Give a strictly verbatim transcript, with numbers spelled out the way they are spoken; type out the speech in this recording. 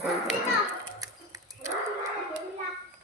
ಕೊಳ್ತಾ ಇದ್ದೀನಿ.